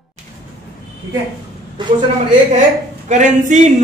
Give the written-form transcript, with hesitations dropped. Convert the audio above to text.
ठीक है, तो क्वेश्चन नंबर 1 है, करेंसी।